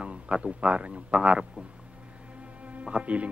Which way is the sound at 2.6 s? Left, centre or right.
Right.